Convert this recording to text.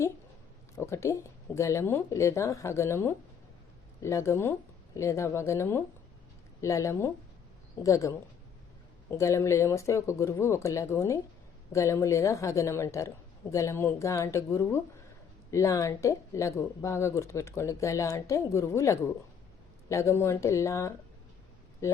ఒకటి గలము లేదా హగనము, లగము లేదా వగనము, లలము, గగము. గలంలో ఏమొస్తే ఒక గురువు ఒక లఘువుని గలము లేదా హగనం అంటారు. గలము, గా అంటే గురువు, లా అంటే లఘువు. బాగా గుర్తుపెట్టుకోండి. గల అంటే గురువు, లఘువు. లగము అంటే లా.